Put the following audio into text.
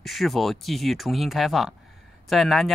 是否继续重新开放。在南加。